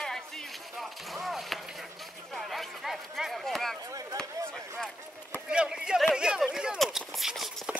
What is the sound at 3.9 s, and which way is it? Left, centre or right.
Chop, right.